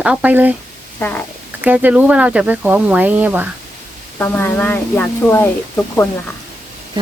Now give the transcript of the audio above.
เอาไปเลย ใช่ แกจะรู้ว่าเราจะไปขอหวยอย่างเงี้ยป่ะ ประมาณว่าอยากช่วยทุกคนล่ะค่ะ